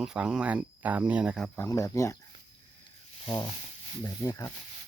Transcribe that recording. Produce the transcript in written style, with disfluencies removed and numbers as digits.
ฝังมาตามเนี่ยนะครับ ฝังแบบเนี้ย พอแบบนี้ครับ